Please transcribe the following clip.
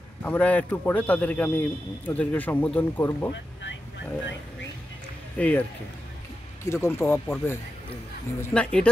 আমরা একটু পরে তাদেরকে আমি ওদেরকে সম্বোধন করব, এই আর কি। কীরকম প্রভাব পড়বে নির্বাচনে? না, এটা।